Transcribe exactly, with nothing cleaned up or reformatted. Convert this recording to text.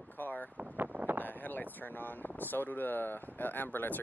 Car and the headlights turn on, so do the uh, amber lights are.